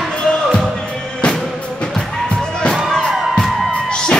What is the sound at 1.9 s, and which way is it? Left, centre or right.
Music, centre.